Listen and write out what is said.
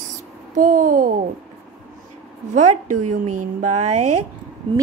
Sport. What do you mean by